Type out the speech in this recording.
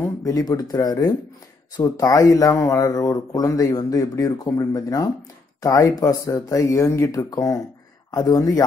வெளிப்படுத்துகிறாரு. So தாய் இல்லாமல் வளர்கிற ஒரு குழந்தை வந்து எப்படி இருக்கும் அப்படின்னு பார்த்தீங்கன்னா, தாய் பாசத்தை ஏங்கிட்டு இருக்கும். அது வந்து.